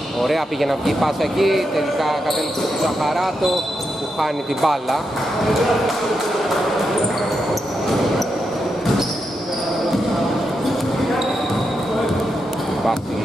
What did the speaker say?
Ωραία πήγε να βγει η πάσα εκεί, τελικά κατέληξε στο Ζαχαράτο που χάνει την μπάλα. Πάση.